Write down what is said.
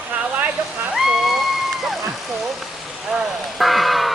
ขาไว้ยกขาสูงยกขาสูงเออ